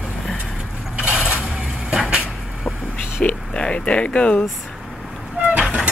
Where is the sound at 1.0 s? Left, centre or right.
Centre.